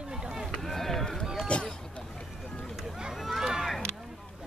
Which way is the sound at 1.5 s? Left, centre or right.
Left.